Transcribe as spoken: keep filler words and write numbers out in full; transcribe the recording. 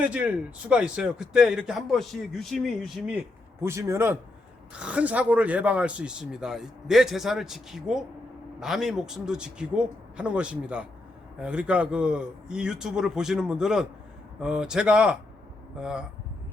질 수가 있어요. 그때 이렇게 한 번씩 유심히 유심히 보시면은 큰 사고를 예방할 수 있습니다. 내 재산을 지키고 남의 목숨도 지키고 하는 것입니다. 에, 그러니까 그 이 유튜브를 보시는 분들은 어 제가 어.